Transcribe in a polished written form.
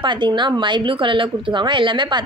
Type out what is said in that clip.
பார்த்தீங்கன்னா my blue கலரில் கொடுத்துருக்காங்க. எல்லாமே.